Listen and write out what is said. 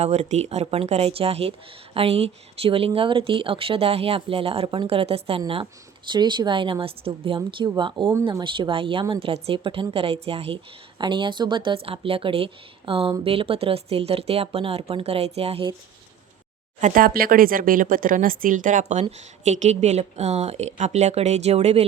वरती अर्पण करायचे आहेत. आणि शिवलिंगावरती अक्षदा हे आपल्याला अर्पण करत असताना श्री शिवाय नमस्तुभ्यम किंवा ओम नमः शिवाय या मंत्राचे पठण करायचे आहे. आणि यासोबतच आपल्याकडे बेलपत्र असतील तर ते आपण अर्पण करायचे आहेत. आता आपल्याकडे जर बेलपत्र नसतील तर आपण एक एक बेल, आपल्याकडे जेवढे बेल.